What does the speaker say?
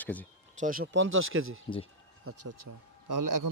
KG. 650 KG. জি। আচ্ছা আচ্ছা, তাহলে এখন।